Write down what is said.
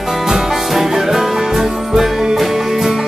Savior's place.